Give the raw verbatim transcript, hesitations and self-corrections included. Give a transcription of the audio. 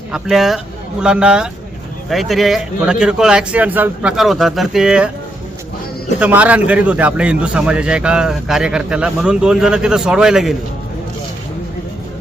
आपल्या मुलांना काहीतरी थोडा किरकोळ ॲक्सिडेंटचा प्रकार होता, तर ते तिथं मारहाण करीत होते आपल्या हिंदू समाजाच्या एका कार्यकर्त्याला, म्हणून दोन जण तिथं सोडवायला गेले.